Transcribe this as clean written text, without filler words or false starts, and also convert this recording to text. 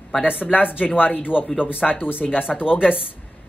Pada 11 Januari 2021 sehingga 1 Ogos.